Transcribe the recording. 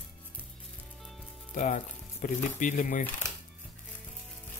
Так, прилепили мы.